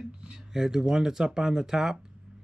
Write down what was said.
The one that's up on the top.